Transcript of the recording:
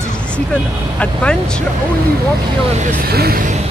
This is an adventure, only walk here on the street.